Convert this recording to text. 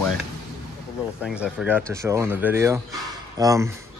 Way. A couple little things I forgot to show in the video.